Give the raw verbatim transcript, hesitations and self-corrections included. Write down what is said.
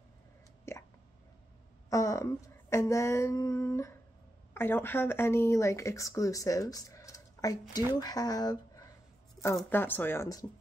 Yeah. Um, and then I don't have any like exclusives. I do have, oh, that Soyeon's.